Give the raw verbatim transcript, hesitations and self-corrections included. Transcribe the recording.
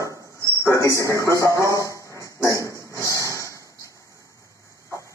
प्रति सेकंड। कोई प्रॉब्लम नहीं।